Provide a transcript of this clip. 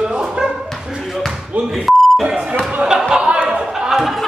뭔 이런 거야?